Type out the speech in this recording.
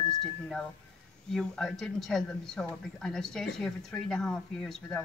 Didn't know. I didn't tell them so, and I stayed here for 3.5 years without.